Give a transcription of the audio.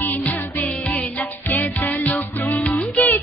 వేళ ఎదలో కృంగి.